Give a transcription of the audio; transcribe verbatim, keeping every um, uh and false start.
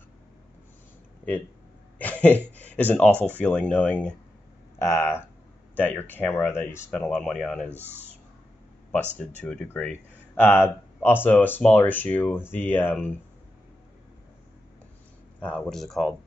It is an awful feeling knowing uh, that your camera that you spent a lot of money on is busted to a degree. Uh, also, a smaller issue, the, um, uh, what is it called?